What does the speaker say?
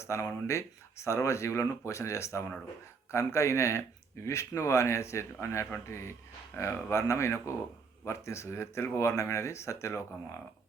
స్థానం నుండి సర్వజీవులను పోషణ చేస్తా ఉన్నాడు. కనుక ఈయన విష్ణువు అనేటువంటి వర్ణం ఈయనకు వర్తిస్తుంది. తెలుపు వర్ణం అనేది సత్యలోకము.